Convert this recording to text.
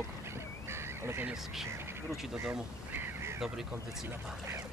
Ale to nie skrzynia. Wróci do domu w dobrej kondycji na bank.